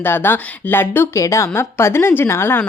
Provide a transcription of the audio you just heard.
தான் லட்டு கெடாமல் 15 நாளான.